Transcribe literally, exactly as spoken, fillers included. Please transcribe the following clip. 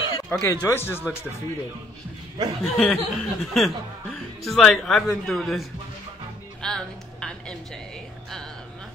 Okay, Joyce just looks defeated. She's like, I've been through this. Um, I'm M J. Um,